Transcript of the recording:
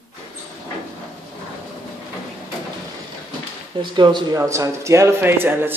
Let's go to the outside of the elevator and let's